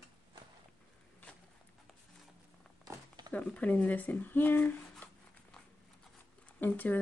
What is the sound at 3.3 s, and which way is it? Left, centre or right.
Speech, centre.